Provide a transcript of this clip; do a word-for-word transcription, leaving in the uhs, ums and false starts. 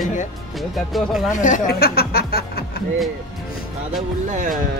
ஏதோ தத்துவம் சொல்லலாம்னு நினைச்சேன். ஏய், கதை உள்ள.